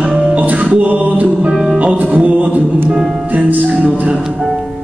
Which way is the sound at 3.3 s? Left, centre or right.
Right.